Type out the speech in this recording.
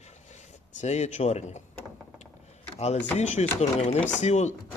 Це є чорні. Але з іншої сторони вони всі.